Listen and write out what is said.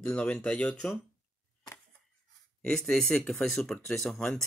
Del 98. Este dice que fue Super Treasure Hunt.